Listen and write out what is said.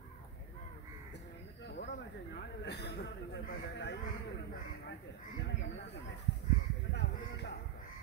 ഓടാ മനുഷ്യൻ, ഞാൻ.